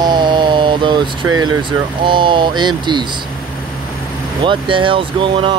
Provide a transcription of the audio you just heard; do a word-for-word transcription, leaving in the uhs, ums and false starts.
All those trailers are all empties. What the hell's going on?